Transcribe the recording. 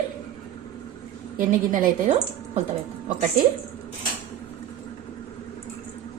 ఎన్ని గిన్నెలు అవుతాయో కొలత పెడతాం. 1.